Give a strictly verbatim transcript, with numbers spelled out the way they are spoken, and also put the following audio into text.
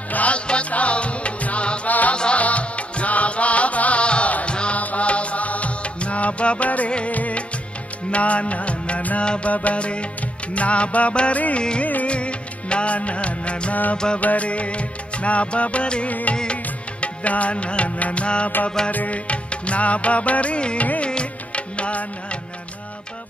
राज बताऊं ना बाबा, ना बाबा, ना बाबा। ना बाबा रे, ना ना ना ना बाबा रे, ना बाबा रे, ना ना ना ना बाबा रे, ना बाबा रे, ना ना ना ना बाबा रे, ना बाबा रे, ना ना ना ना बाबा।